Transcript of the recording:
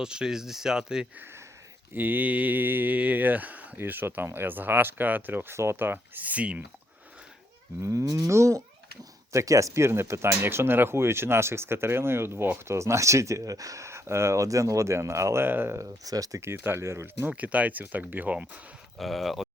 660 і що там, СГшка 307. Ну, таке спірне питання. Якщо не рахуючи наших з Катериною двох, то значить один в один. Але все ж таки Італія руль. Ну, китайців так бігом.